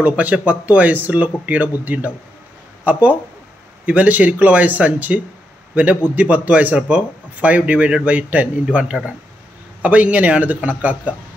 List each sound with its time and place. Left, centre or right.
0.0 s a man's voice: centre